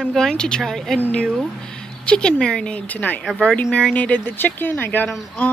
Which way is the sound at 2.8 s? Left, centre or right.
Left.